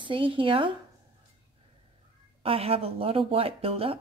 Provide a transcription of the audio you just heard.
See here, I have a lot of white buildup.